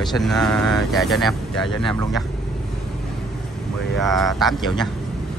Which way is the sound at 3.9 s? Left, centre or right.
Centre.